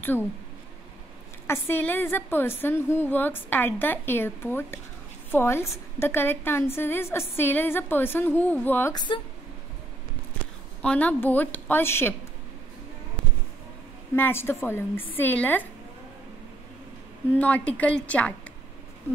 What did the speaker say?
True. A sailor is a person who works at the airport. False. The correct answer is a sailor is a person who works on a boat or ship. Match the following. Sailor, nautical chart.